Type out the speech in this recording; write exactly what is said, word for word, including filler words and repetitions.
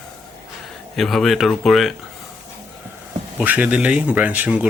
এভাবে এটার উপরে বসিয়ে দিলেই ব্রাইন শ্রিম্পগুলো।